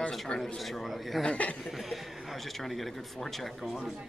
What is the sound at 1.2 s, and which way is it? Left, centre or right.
Speech, left.